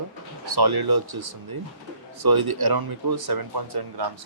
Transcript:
సాలిడ్లో వచ్చేస్తుంది. సో ఇది అరౌండ్ మీకు 7.7 గ్రామ్స్.